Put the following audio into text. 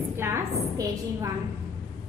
Class KG1.